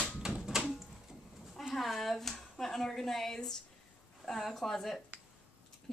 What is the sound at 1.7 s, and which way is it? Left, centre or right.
Speech, centre.